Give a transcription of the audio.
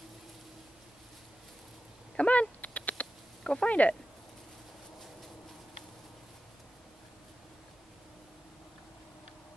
Come on. Go find it.